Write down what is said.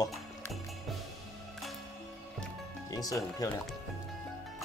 颜色很漂亮。